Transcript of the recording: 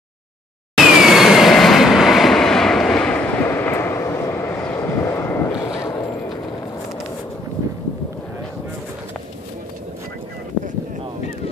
(no speech)